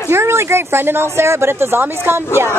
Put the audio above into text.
You're a really great friend and all, Sarah, but if the zombies come, yeah.